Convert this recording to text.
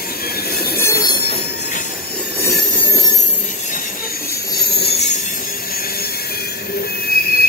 (no speech)